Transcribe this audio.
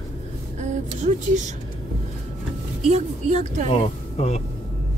Wrzucisz jak ten. O, o.